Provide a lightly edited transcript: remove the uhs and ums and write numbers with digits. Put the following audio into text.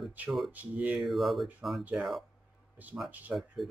Would talk to you, I would find out as much as I could.